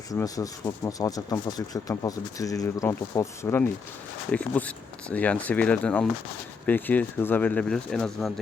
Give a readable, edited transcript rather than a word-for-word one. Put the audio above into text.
Sürmesi, soğutması, alçaktan pası, yüksekten pası, bitiriciliği, duran top falsosu falan iyi. Belki bu yani seviyelerden alınıp belki hıza verilebilir. En azından.